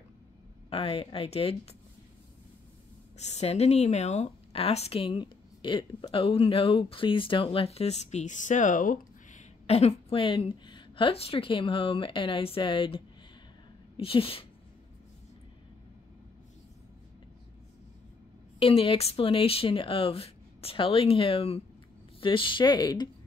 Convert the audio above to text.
I did send an email asking it, oh no, please don't let this be so. And when Hubster came home and I said, in the explanation of telling him this shade.